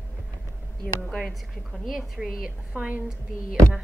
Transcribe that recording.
You're going to click on Year 3, find the